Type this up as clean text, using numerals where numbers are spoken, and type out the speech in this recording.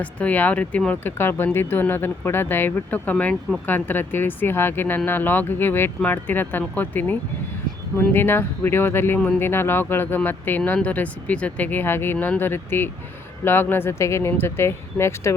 ಯಾವ ರೀತಿ ಮೊಳಕೆ ಕಾಳು ಬಂದಿದ್ದು ಅನ್ನೋದನ್ನು ಕೂಡ ದಯವಿಟ್ಟು ಕಮೆಂಟ್ ಮುಖಾಂತರ ತಿಳಿಸಿ. ಹಾಗೆ ನನ್ನ ಲಾಗಿಗೆ ವೇಟ್ ಮಾಡ್ತೀರಾ ಅನ್ಕೋತೀನಿ. ಮುಂದಿನ ವಿಡಿಯೋದಲ್ಲಿ, ಮುಂದಿನ ಲಾಗ್ಗಳಿಗೆ ಮತ್ತೆ ಇನ್ನೊಂದು ರೆಸಿಪಿ ಜೊತೆಗೆ, ಹಾಗೆ ಇನ್ನೊಂದು ರೀತಿ ಲಾಗ್ನ ಜೊತೆಗೆ ನಿಮ್ಮ ಜೊತೆ ನೆಕ್ಸ್ಟ್.